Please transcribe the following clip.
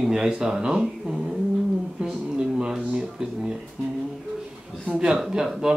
အများကြီးစားနော်။လိမ္မာမြပြမြပြပြတော့။